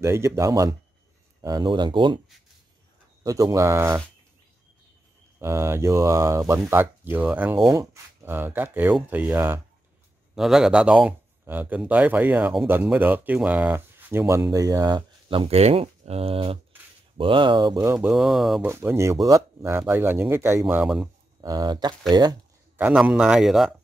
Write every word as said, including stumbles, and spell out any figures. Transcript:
Để giúp đỡ mình à, nuôi đàn cuốn. Nói chung là à, vừa bệnh tật vừa ăn uống à, các kiểu thì à, nó rất là đa đoan, à, kinh tế phải à, ổn định mới được, chứ mà như mình thì à, làm kiểng à, bữa bữa bữa bữa, bữa nhiều bữa ít. Nè, đây là những cái cây mà mình à, cắt tỉa cả năm nay rồi đó.